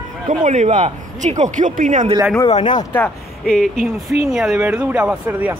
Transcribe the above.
¿Cómo le va? Chicos, ¿qué opinan de la nueva nasta? Infinia de verdura va a ser de